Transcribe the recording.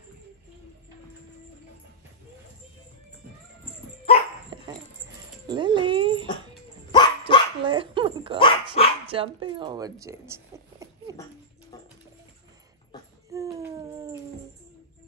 Lily, to play. Oh my God, she's jumping over JJ.